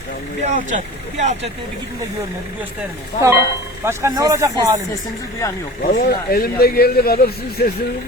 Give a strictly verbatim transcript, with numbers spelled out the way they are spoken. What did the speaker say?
Bir alçak, bir alçak bir gidin de görme, bir gösterme. Tamam. Başka ne olacak bu halimiz? Sesimizi duyan yok. Valla elimde geldi kadar sizin sesinizi.